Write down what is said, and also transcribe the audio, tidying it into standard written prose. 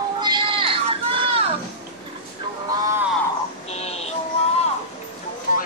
Lunga, oke. Lunga.